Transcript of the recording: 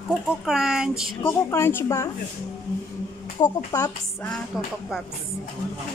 Coco Crunch. Koko Krunch ba? Coco Pops. Ah, Coco Pops.